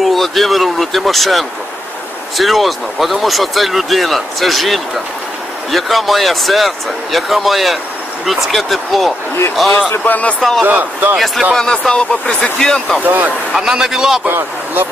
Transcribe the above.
Володимировну Тимошенко. Серйозно, тому що це людина, це жінка, яка має серце, яка має людське тепло. Если бы она стала бы президентом, она навела бы. Так.